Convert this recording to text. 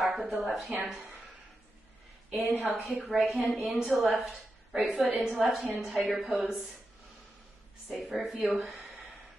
Back with the left hand. Inhale, kick right hand into left, right foot into left hand, tiger pose. Stay for a few.